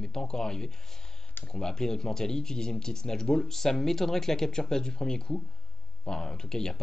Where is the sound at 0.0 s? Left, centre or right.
Centre.